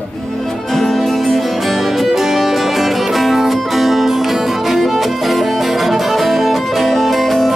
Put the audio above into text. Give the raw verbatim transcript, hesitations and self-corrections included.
(no speech)